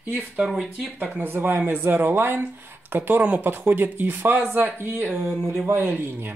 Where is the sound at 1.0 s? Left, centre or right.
Right.